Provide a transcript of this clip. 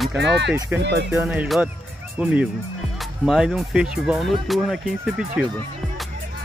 Canal Pescando e Passeando RJ comigo. Mais um festival noturno aqui em Sepetiba.